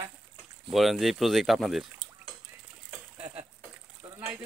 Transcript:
বলেন যে এই প্রজেক্ট আপনাদের।